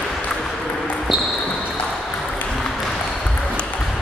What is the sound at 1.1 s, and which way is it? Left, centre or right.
Basketball bounce, centre.